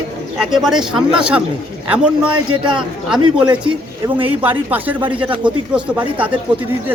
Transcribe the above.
একেবারে সামনাসামনি, এমন নয় যেটা আমি বলেছি, এবং এই বাড়ির পাশের বাড়ি যেটা ক্ষতিগ্রস্ত বাড়ি তাদের প্রতিনিধিদের।